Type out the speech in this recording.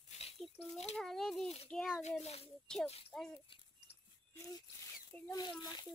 कितने सारे दिख गए आ गए मम्मी के ऊपर। चलो मम्मा के।